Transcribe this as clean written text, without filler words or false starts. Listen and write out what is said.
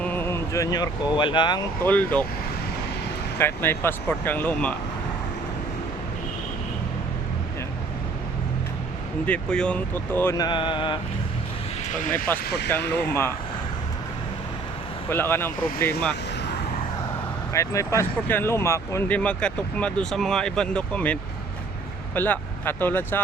Junior ko, walang tuldok kahit may passport kang luma. Yan. Hindi po yung totoo na pag may passport kang luma, wala ka ng problema. Kahit may passport kang luma, kung hindi magkatukma doon sa mga ibang document, wala. Katulad sa